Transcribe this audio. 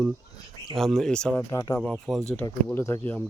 এছাড়া ডাঁটা বা ফল যেটাকে বলে থাকি আমরা।